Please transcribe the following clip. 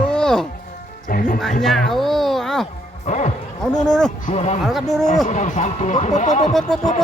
สมยุงอาญาโอ้เอา เอานู่นนู่นเอาละครับดูดูดู เสื้อดำสามตัว ปุ๊บปุ๊บปุ๊บปุ๊บปุ๊บปุ๊บ